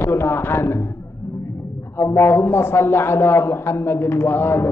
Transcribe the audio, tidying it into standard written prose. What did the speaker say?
عنه. اللهم صل على محمد وآل.